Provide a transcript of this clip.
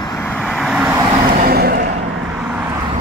(no speech)